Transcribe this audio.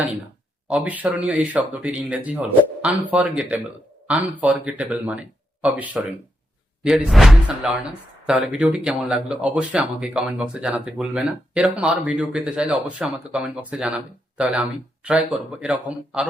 জানি না। অবিস্মরণীয় এই শব্দটির ইংরেজি হলো আনফরগেটেবল। আনফরগেটেবল মানে অবিস্মরণীয়। Dear students and learners, তাহলে ভিডিওটি কেমন লাগলো অবশ্যই আমাকে কমেন্ট বক্সে জানাতে ভুলবে না। এরকম আরো ভিডিও পেতে চাইলে অবশ্যই আমাকে কমেন্ট বক্সে জানাবে, তাহলে আমি ট্রাই করব এরকম আরো।